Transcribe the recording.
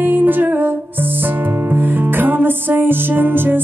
Dangerous conversation just.